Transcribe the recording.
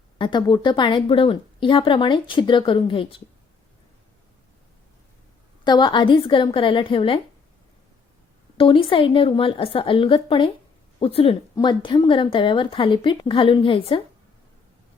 आता बोटं पाण्यात बुडवून ह्याप्रमाणे छिद्र करून घ्यायची. तवा आधीच गरम करायला ठेवलाय. दोन्ही साईडने रुमाल असा अलगदपणे उचलून मध्यम गरम तव्यावर थालीपीठ घालून घ्यायचं.